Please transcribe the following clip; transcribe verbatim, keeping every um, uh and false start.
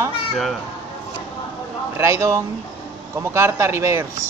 De nada. Rhydon como carta reverse.